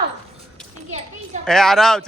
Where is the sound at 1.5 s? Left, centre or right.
Centre.